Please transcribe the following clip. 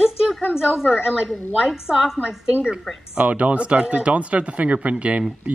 This dude comes over and wipes off my fingerprints. Oh, don't start the fingerprint game.